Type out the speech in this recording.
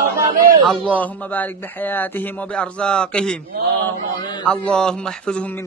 اللهم بارك بحياتهم وبأرزاقهم. اللهم احفظهم من.